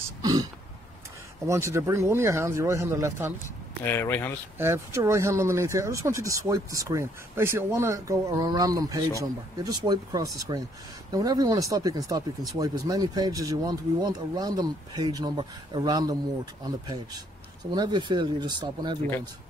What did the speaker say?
I want you to bring one of your hands, your right hand or left hand. Right handed. Put your right hand underneath here. I just want you to swipe the screen. Basically, I want to go a random page number. You just swipe across the screen. Now, whenever you want to stop, you can stop. You can swipe as many pages as you want. We want a random page number, a random word on the page. So whenever you feel, you just stop whenever you want.